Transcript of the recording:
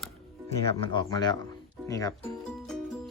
นี่ครับมันออกมาแล้ว นี่ครับ